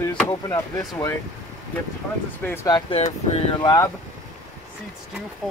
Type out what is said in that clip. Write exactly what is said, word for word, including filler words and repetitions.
You just open up this way. You have tons of space back there for your lab. Seats do fold.